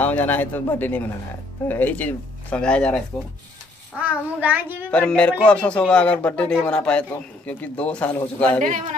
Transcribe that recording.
गाँव जाना है तो बर्थडे नहीं मनाना है, तो यही चीज़ समझाया जा रहा है इसको। पर मेरे को अफसोस होगा अगर बर्थडे नहीं मना पाए तो, क्योंकि 2 साल हो चुका है अभी।